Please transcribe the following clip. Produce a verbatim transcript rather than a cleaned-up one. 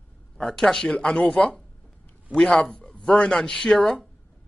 Or Cash Hill, Hanover. We have Vernon Shearer.